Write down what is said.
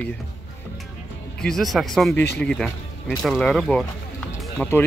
285ligidan metallari bor. Motor.